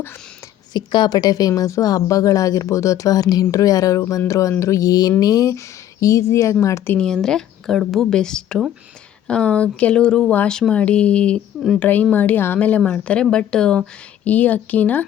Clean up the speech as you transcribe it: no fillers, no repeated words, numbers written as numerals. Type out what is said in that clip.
ಸಿಕ್ಕಾಪಟ್ಟೆ ಫೇಮಸ್ಸು. ಹಬ್ಬಗಳಾಗಿರ್ಬೋದು ಅಥವಾ ನೆಂಟರು ಯಾರಾದ್ರು ಬಂದರು ಅಂದರು ಏನೇ ಈಸಿಯಾಗಿ ಮಾಡ್ತೀನಿ ಅಂದರೆ ಕಡುಬು ಬೆಸ್ಟು. ಕೆಲವರು ವಾಶ್ ಮಾಡಿ ಡ್ರೈ ಮಾಡಿ ಆಮೇಲೆ ಮಾಡ್ತಾರೆ. ಬಟ್ ಈ ಅಕ್ಕಿನ.